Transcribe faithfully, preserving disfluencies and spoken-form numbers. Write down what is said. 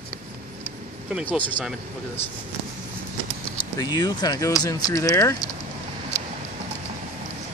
Coming closer, Simon. Look at this. The U kind of goes in through there.